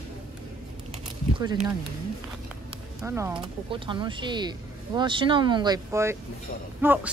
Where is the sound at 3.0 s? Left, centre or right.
Centre.